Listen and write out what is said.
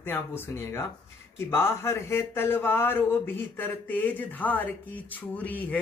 हैं आप वो सुनिएगा कि बाहर है तलवार ओ भीतर तेज धार की छुरी है।